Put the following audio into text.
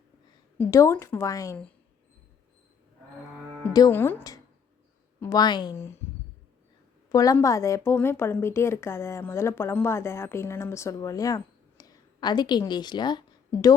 Don't whine. Don't whine. புலம்பாத, எப்போவுமே புலம்பிகிட்டே இருக்காத, முதல்ல புலம்பாத அப்படின்னு நம்ம சொல்லுவோம் இல்லையா? அதுக்கு இங்கிலீஷில்.